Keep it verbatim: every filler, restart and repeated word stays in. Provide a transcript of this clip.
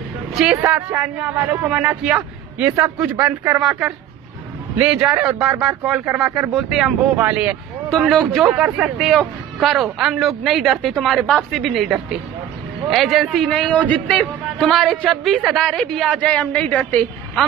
छह सात शानिया वालों को मना किया, ये सब कुछ बंद करवा कर ले जा रहे और बार बार कॉल करवा कर बोलते हैं हम वो वाले हैं, तुम लोग जो कर सकते हो करो, हम लोग नहीं डरते, तुम्हारे बाप से भी नहीं डरते। एजेंसी नहीं हो, जितने तुम्हारे छब्बीस अदारे भी आ जाए हम नहीं डरते। हम।